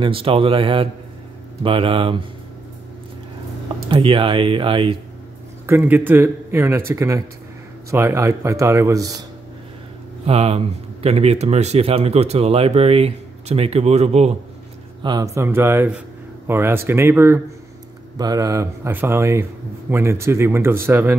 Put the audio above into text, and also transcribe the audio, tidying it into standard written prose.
Install that I had, but yeah, I couldn't get the Aironet to connect, so I thought I was going to be at the mercy of having to go to the library to make a bootable thumb drive or ask a neighbor. But I finally went into the Windows 7.